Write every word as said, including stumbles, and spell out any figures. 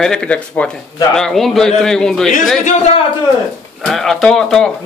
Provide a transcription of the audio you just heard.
Mai repede dacă se poate. Da. Da, unu, doi, trei, unu, doi, trei. Ești câteodată! A, to, a to.